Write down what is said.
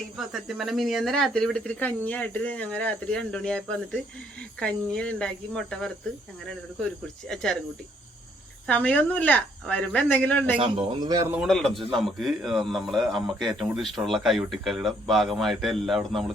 ഇപ്പൊ സത്യം പറഞ്ഞാൽ മിനിയാന്ന് രാത്രി ഇവിടെ ഇത്തിരി കഞ്ഞിയായിട്ട് ഞങ്ങൾ രാത്രി 2 മണിയായപ്പോ വന്നിട്ട് കഞ്ഞി ഉണ്ടാക്കി മുട്ട വറുത്ത് ഞങ്ങൾ രണ്ടുപേരും കോരി കുടിച്ച് അച്ചാറും കൂട്ടി. സമയമൊന്നുമില്ല, വരുമ്പോ എന്തെങ്കിലും ഉണ്ടെങ്കിൽ. സംഭവം ഒന്നും വേറെ ഒന്നും കൊണ്ടല്ല, പക്ഷെ നമുക്ക് നമ്മളെ അമ്മക്ക് ഏറ്റവും കൂടുതൽ ഇഷ്ടമുള്ള കൈകൊട്ടിക്കളിയുടെ ഭാഗമായിട്ട് എല്ലായിടത്തും നമ്മൾ.